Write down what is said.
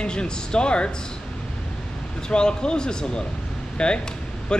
Engine starts, the throttle closes a little, okay? But